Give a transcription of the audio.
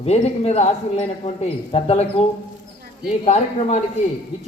వేదిక మీద ఆసీనులైనటువంటి పెద్దలకు, ఈ కార్యక్రమానికి.